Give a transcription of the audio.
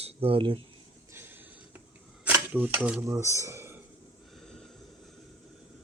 Далі. Тут у нас.